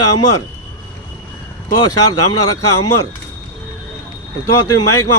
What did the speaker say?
અમર, તો ચાર ધામના રખા અમર. તો તમે માઇકમાં.